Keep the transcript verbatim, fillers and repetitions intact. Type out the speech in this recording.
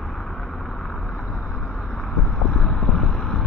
(no speech)